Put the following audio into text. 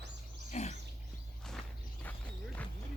왜 이렇게 물이